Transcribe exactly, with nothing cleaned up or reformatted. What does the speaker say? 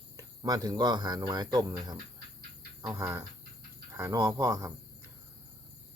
มาถึงก็หาหน่อไม้ต้มเลยครับ เอาหา หาหนอพ่อครับ